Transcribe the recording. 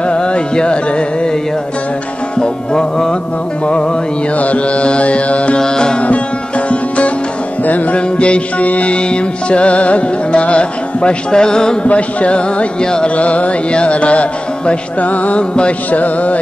Yare yare, aman aman yare yare. Ömrüm gençliğim çağına, baştan başa yara yara, baştan başa.